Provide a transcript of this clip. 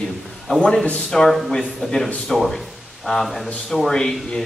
I wanted to start with a bit of a story, and the story